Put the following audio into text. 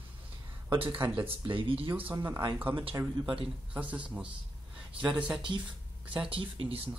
Heute kein Let's Play Video, sondern ein Commentary über den Rassismus. Ich werde sehr tief, sehr tief in diesen